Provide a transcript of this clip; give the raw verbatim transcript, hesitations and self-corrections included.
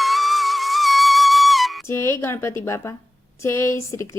Jay Ganpati Bapa, Jay Shri Krishna.